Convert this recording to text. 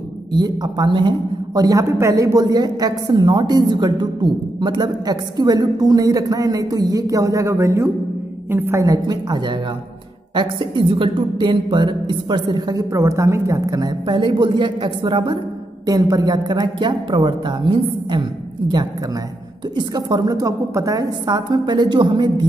ये अपान में है और यहाँ पे पहले ही बोल दिया है x not is equal to 2, मतलब x की वैल्यू 2 नहीं रखना है, नहीं तो ये क्या हो जाएगा, वैल्यू इनफाइनाइट में आ जाएगा। X is equal to 10 पर स्पर्श रेखा की प्रवणता हमें ज्ञात करना है। पहले ही बोल दिया है x बराबर 10 पर ज्ञात करना है, क्या प्रवणता मीन्स m ज्ञात करना है। तो इसका फॉर्मूला तो आपको पता है, साथ में पहले जो हमें दिया।